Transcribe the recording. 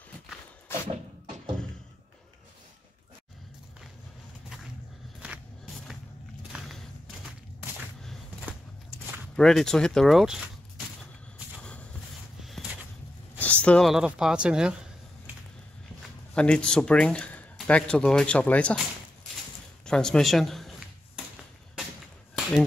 Ready to hit the road. Still a lot of parts in here I need to bring back to the workshop later. Transmission,